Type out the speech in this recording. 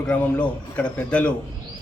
గ్రామంలో ఇక్కడ పెద్దలు